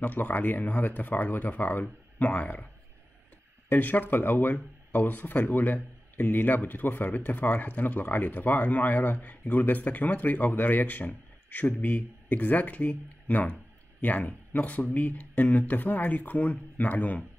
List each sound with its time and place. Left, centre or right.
0.0 s speech: left
3.6 s speech: left